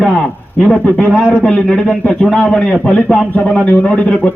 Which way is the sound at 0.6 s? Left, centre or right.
Centre.